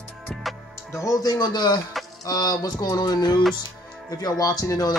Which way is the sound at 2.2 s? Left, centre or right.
Left.